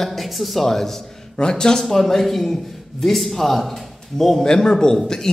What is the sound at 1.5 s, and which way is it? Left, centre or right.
A man's voice, centre.